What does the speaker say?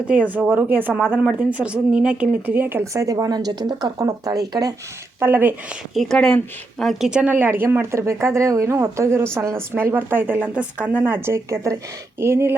ವರುಗೆ ಸಮಾಧಾನ ಮಾಡ್ತೀನಿ. ಸರಸ್ವತಿ, ನೀನು ಯಾಕೆ ಇಲ್ಲಿ ನಿಂತಿದ್ಯಾ, ಕೆಲಸ ಇದೆ ಬಾ ನನ್ನ ಜೊತೆ ಅಂತ ಕರ್ಕೊಂಡು ಹೋಗ್ತಾಳೆ. ಈ ಕಡೆ ಪಲ್ಲವಿ ಈ ಕಡೆ ಕಿಚನಲ್ಲಿ ಅಡುಗೆ ಮಾಡ್ತಿರ್ಬೇಕಾದ್ರೆ ಏನೋ ಹೊತ್ತೋಗಿರೋ ಸ್ಮೆಲ್ ಬರ್ತಾ ಇದೆಯಲ್ಲ ಅಂತ ಸ್ಕಂದನ ಅಜ್ಜ ಕೇಳ್ತಾರೆ. ಏನಿಲ್ಲ.